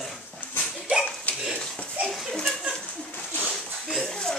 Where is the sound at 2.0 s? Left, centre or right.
Right.